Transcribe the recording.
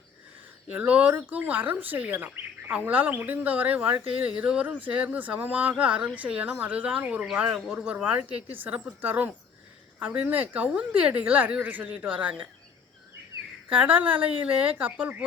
எல்லோருக்கும் அறம் செய்யணும். அவங்களால முடிந்தவரை வாழ்க்கையில் இருவரும் சேர்ந்து சமமாக அறம் செய்யணும். அதுதான் ஒருவர் வாழ்க்கைக்கு சிறப்பு தரும் அப்படின்னு கவுந்தியடிகள் அறிவுரை சொல்லிட்டு வராங்க. கடல் அலையிலே கப்பல்.